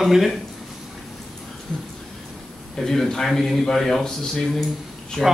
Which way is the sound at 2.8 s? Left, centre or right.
Centre.